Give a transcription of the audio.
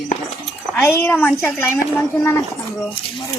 అయ్యి మంచిగా క్లైమేట్ మంచిగా ఉందని వచ్చినాం బ్రో. మరి.